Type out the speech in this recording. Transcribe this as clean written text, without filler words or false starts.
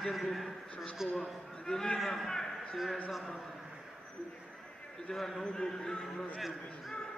Петербург, Шашкова Аделина, Северо-Западный федеральный округ, Ленинградская область.